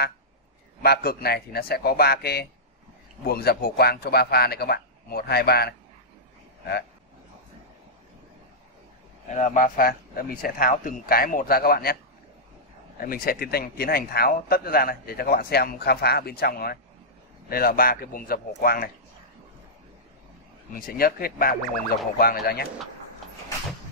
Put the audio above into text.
Ba cực này thì nó sẽ có ba cái buồng dập hồ quang cho ba pha này các bạn, 1 2 3 này. Đấy. Đây là ba pha. Đây, mình sẽ tháo từng cái một ra các bạn nhé. Đây, mình sẽ tiến hành tháo tất ra này để cho các bạn xem khám phá ở bên trong nó này. Đây là ba cái buồng dập hồ quang này. Mình sẽ nhấc hết ba cái buồng dập hồ quang này ra nhé.